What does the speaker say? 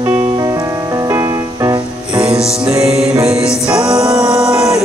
His name is.